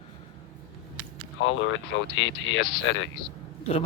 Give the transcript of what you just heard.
Caller info TTS settings.